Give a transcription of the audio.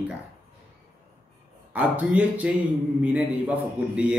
Kan a tun ye cɛ in minɛ de i b'a fɔ ko.